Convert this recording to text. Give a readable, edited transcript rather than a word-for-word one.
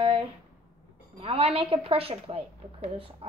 Now I make a pressure plate because